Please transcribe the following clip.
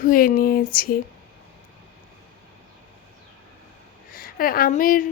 ধুয়ে নিয়েছি। আর আমের